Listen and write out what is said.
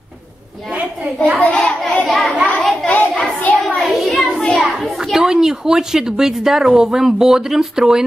Это я, это я, это все мои друзья. Кто не хочет быть здоровым, бодрым, стройным?